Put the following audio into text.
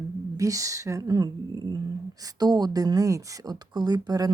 Більше, ну, 100 одиниць, от коли.